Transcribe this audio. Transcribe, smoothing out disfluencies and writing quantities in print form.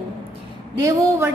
દેવો.